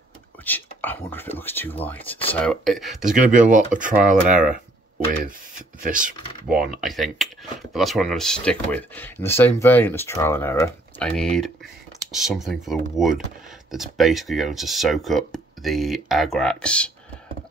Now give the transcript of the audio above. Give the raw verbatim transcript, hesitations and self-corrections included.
Which I wonder if it looks too light. So it, there's gonna be a lot of trial and error with this one, I think. But that's what I'm gonna stick with. In the same vein as trial and error, I need something for the wood that's basically going to soak up the Agrax.